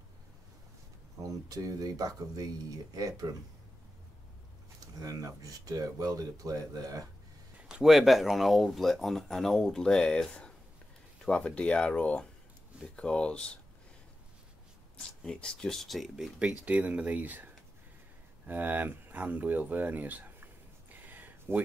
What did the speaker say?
onto the back of the apron, and then I've just welded a plate there. It's way better on an old lathe to have a DRO, because it's just, it beats dealing with these hand wheel verniers.